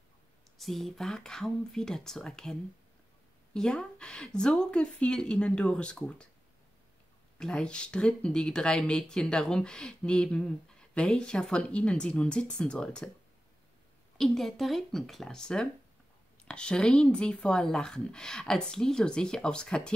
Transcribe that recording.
Sie war kaum wiederzuerkennen. Ja, so gefiel ihnen Doris gut. Gleich stritten die drei Mädchen darum, neben welcher von ihnen sie nun sitzen sollte. In der dritten Klasse schrien sie vor Lachen, als Lilo sich aufs Katheder